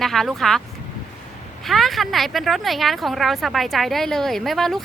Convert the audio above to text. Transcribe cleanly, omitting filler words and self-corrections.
นะคะ ลูกค้า ถ้าคันไหนเป็นรถหน่วยงานของเราสบายใจได้เลย ไม่ว่าลูก